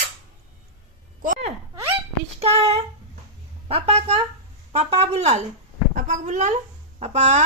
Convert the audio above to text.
कौन किसका है? पापा का। पापा बुला ले, पापा को बुला ले, पापा।